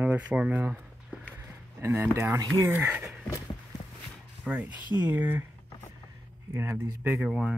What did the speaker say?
Another 4 mil. And then down here, right here, you're gonna have these bigger ones.